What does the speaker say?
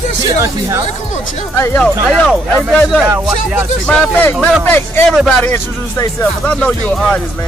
Shit on me, man. Come on, chill. Hey yo, hey yo, hey, JJ. Matter of fact, everybody introduce themselves, cause I know you an artist, man.